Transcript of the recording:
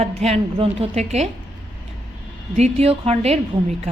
ধ্যান গ্রন্থ থেকে দ্বিতীয় খণ্ডের ভূমিকা।